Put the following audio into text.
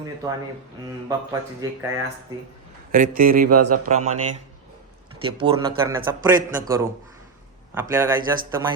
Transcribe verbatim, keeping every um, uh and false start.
येतो आणि अं, बाप्पाचे जे काय असते रीतिरिवाजाप्रमाणे ते पूर्ण करण्याचा प्रयत्न करू. आपल्याला काही जास्त माहिती.